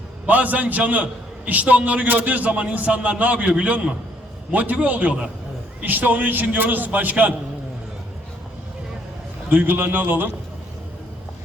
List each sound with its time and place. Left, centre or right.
0.3 s a man's voice: right
9.5 s a man's voice: right